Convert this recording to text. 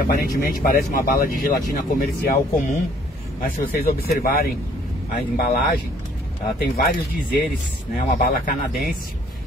Aparentemente parece uma bala de gelatina comercial comum, mas se vocês observarem a embalagem, ela tem vários dizeres, né? Uma bala canadense.